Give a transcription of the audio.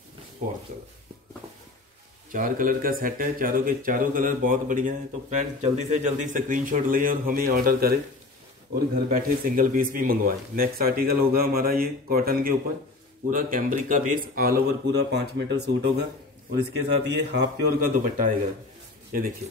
Fourth colour. चार colour का set है, चारों के चारों कलर बहुत बढ़िया है। तो फ्रेंड्स जल्दी से जल्दी स्क्रीनशॉट लें और हमें ऑर्डर करें और घर बैठे सिंगल पीस भी मंगवाएं। नेक्स्ट आर्टिकल होगा हमारा ये कॉटन के ऊपर, पूरा कैम्ब्रिक का base, all over पूरा 5 मीटर सूट होगा और इसके साथ ये हाफ प्योर का दुपट्टा आएगा। ये देखिए।